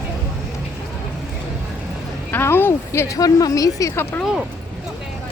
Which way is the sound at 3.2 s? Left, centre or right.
Left.